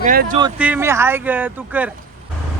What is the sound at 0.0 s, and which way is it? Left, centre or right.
Speech, right.